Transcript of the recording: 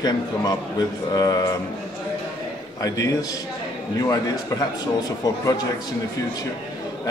Can come up with ideas, new ideas, perhaps also for projects in the future.